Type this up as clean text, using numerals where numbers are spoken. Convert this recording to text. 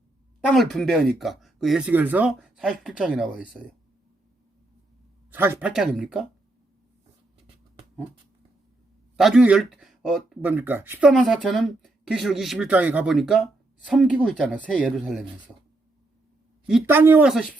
땅을 분배하니까. 그 에스겔서 47장에 나와 있어요. 48장입니까? 어? 나중에 뭡니까? 14만 4천은 계시록 21장에 가보니까 섬기고 있잖아. 새 예루살렘에서. 이 땅에 와서.